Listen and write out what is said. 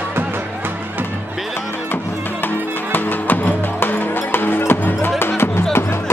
Beli ağrıyor.